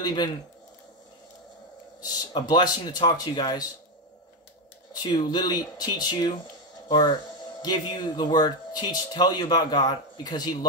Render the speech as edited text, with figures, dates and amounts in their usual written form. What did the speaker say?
Been a blessing to talk to you guys, to literally teach you or give you the word, teach, tell you about God, because He